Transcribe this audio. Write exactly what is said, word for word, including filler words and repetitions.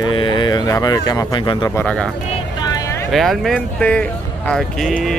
Eh, déjame ver qué más encuentro por acá. Realmente aquí.